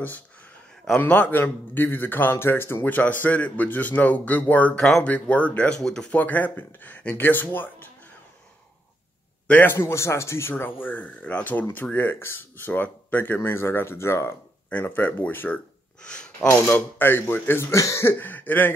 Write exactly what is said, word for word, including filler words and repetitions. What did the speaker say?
I'm not gonna give you the context in which I said it, but just know, good word, convict word, that's what the fuck happened. And guess what? They asked me what size t-shirt I wear, and I told them three X. So I think it means I got the job and a fat boy shirt. I don't know. Hey, but it's, it ain't.